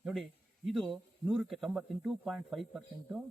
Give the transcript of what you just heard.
ನೋಡಿ, ಇದು 100ಕ್ಕೆ 98.5%.